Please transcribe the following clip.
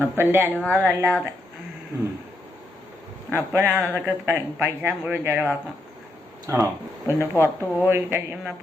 അപ്പന്റെ അനുവാദമല്ലാതെ. അപ്പനാണതൊക്കെ പൈസ മുഴുവൻ ചിലവാക്കണം. ആണോ? പിന്നെ പുറത്ത് പോയി കഴിയുമ്പോൾ.